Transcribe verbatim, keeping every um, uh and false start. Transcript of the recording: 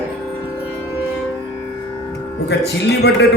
ఒక చిల్లి పడ్డటువంటి.